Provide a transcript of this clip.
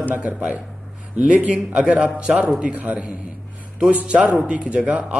ना कर पाए। लेकिन अगर आप 4 रोटी खा रहे हैं तो इस 4 रोटी की जगह।